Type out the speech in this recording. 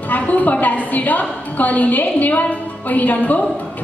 हाकु पटासी र कलीले नेवार पहिरनको।